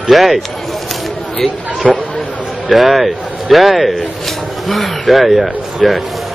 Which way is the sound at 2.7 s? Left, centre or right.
Centre.